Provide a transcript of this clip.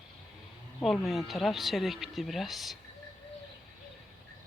Olmayan taraf seyrek bitti biraz.